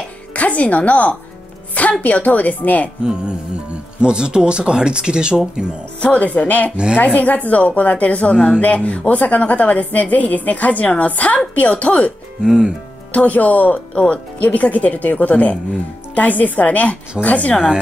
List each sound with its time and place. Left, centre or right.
0.3 s a woman's voice: left
3.0 s speech: right
5.9 s a woman's voice: left
12.4 s speech: right
13.1 s speech: left
13.9 s speech: left
14.4 s a woman's voice: left